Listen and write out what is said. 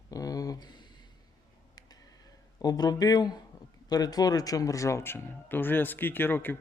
Обробив перетворювачем ржавчини. То вже я скільки років.